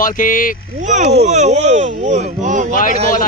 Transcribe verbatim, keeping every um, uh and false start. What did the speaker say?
Ball के wide ball.